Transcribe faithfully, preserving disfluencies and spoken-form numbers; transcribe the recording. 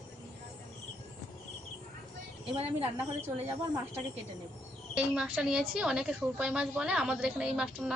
এবার আমি রান্নাঘরে চলে যাবো আর মাছটাকে কেটে নেব। এই মাছটা নিয়েছি, অনেকে সুরপাই মাছ বলে, আমাদের এখানে এই মাছটার নাম।